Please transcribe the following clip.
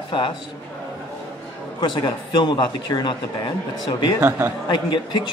Fast. Of course, I got a film about The Cure, not the band, but so be it. I can get pictures.